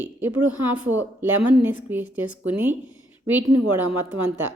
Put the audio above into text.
ఇప్పుడు half లెమన్ని squeeze చేసుకుని వీటిని కూడా మొత్తం అంతా.